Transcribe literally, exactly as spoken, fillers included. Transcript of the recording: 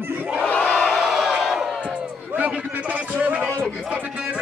Mesmo que tentar chorando, sabe que.